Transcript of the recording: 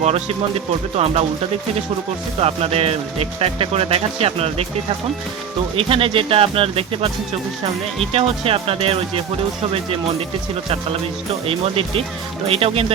বড় শিব মন্দির পড়বে। তো আমরা উল্টা দিক থেকে শুরু করছি, তো আপনাদের একটা একটা করে দেখাচ্ছি, আপনারা দেখতেই থাকুন। তো এখানে যেটা আপনারা দেখতে পাচ্ছেন চোখের সামনে, এটা হচ্ছে আপনাদের ওই যে হরি উৎসবের যে মন্দিরটি ছিল চারতলা বিশিষ্ট এই মন্দিরটি। তো এটাও কিন্তু